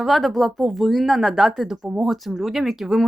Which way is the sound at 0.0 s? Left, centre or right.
Centre.